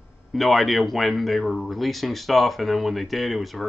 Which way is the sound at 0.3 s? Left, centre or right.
Centre.